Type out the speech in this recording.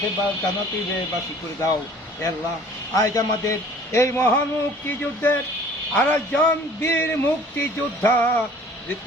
জান্নাতি বাসী করে দাও আল্লাহ। আজ আমাদের এই মহান মুক্তিযুদ্ধের আর একজন বীর মুক্তিযোদ্ধা।